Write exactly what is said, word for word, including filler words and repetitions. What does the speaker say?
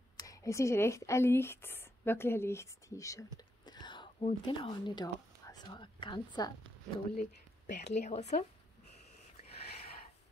Es ist recht ein leichtes, wirklich ein leichtes T-Shirt. Und dann habe ich da also eine ganz tolle Perlehose.